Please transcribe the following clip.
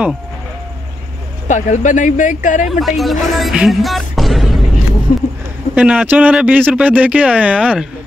पागल बनाई बैग करे मटई। ये नाचो ना रे, 20 रुपए दे के आए हैं यार।